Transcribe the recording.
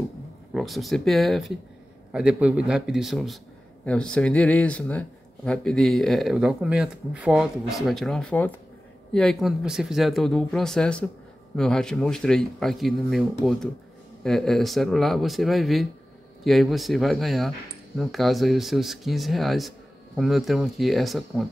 Coloca seu CPF, aí depois vai pedir o seu endereço, né? Vai pedir o documento com foto, você vai tirar uma foto. E aí quando você fizer todo o processo, como eu já te mostrei aqui no meu outro celular, você vai ver que aí você vai ganhar, no caso aí, os seus 15 reais, como eu tenho aqui essa conta.